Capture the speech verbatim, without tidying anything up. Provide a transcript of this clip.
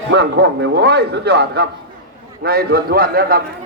เมืองคงเนี่ยโอ้ยสุดยอดครับ ไงทวนทวนนะครับ